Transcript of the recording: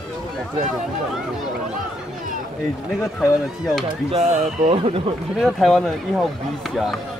哎，那个台湾的7号 B，那个台湾的1号 B 侠。